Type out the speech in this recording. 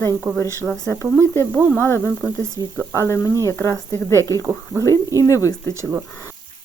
Швиденько вирішила все помити, бо мала вимкнути світло, але мені якраз тих декількох хвилин і не вистачило.